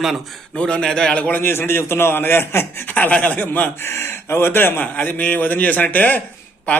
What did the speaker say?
నువ్వు నన్ను ఏదో ఎలగోళం చేసినట్టు చెప్తున్నావు అనగా అలాగమ్మా వద్దులేమ్మా, అది మీ వదిన చేసినట్టే.